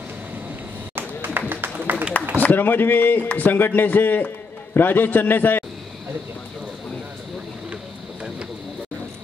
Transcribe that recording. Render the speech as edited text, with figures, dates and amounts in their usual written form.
श्रमजीवी संघटनेचे राजेश चन्ने साहेब.